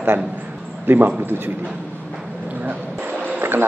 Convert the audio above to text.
57 ini.